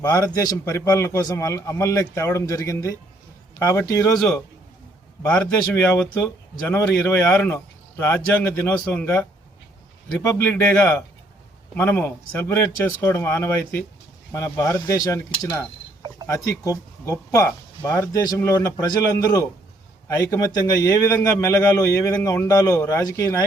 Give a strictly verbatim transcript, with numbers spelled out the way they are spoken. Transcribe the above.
భారతదేశం పరిపాలన కోసం అమల్- అమల్లోకి తేవడం జరిగింది. కాబట్టి ఈరోజు భారతదేశం యావత్తు జనవరి ఇరవై ఆరును రాజ్యాంగ దినోత్సవంగా, రిపబ్లిక్ డేగా మనము సెలబ్రేట్ చేసుకోవడం ఆనవాయితీ. మన భారతదేశానికి ఇచ్చిన అతి గొ- గొప్ప, భారతదేశంలో ఉన్న ప్రజలందరూ ఐకమత్యంగా ఏ విధంగా మెలగాలో, ఏ విధంగా ఉండాలో, రాజకీయ నాయకులు.